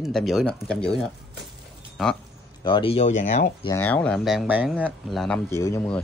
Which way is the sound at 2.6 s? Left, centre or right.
Centre.